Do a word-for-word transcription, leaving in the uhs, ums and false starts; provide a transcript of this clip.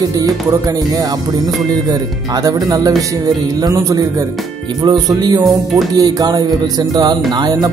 கிரிக்கெட்டையே புறக்கணிங்க அப்படின்னு சொல்லியிருக்காரு. அதை விட நல்ல விஷயம் வேறு இல்லைன்னு சொல்லியிருக்காரு. இவ்வளவு சொல்லியும் போட்டியை காண இவர்கள் சென்றால் நான் என்ன